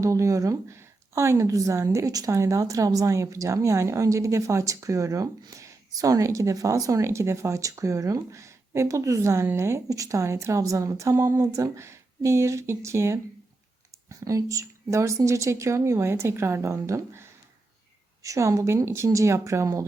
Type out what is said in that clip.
Doluyorum. Aynı düzende 3 tane daha trabzan yapacağım. Yani önce bir defa çıkıyorum. Sonra iki defa, sonra iki defa çıkıyorum. Ve bu düzenle 3 tane trabzanımı tamamladım. 1, 2, 3, 4 zincir çekiyorum. Yuvaya tekrar döndüm. Şu an bu benim ikinci yaprağım oluyor.